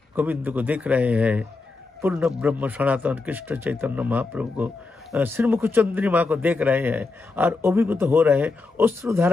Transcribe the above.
गोविंद को देख रहे हैं, पूर्ण ब्रह्म सनातन कृष्ण चैतन्य महाप्रभु को, श्रीमुख चंद्रिमा को देख रहे हैं और अभिभूत हो रहे हैं, अश्रुधारा।